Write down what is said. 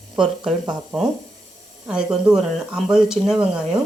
பொருட்கள் பார்ப்போம். அதுக்கு வந்து ஒரு 50 சின்ன வெங்காயம்.